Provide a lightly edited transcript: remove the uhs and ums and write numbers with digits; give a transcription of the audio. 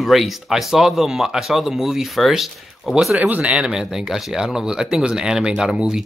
Erased. I saw the movie first. Or was it? It was an anime, I think. Actually, I don't know. I think it was an anime, not a movie.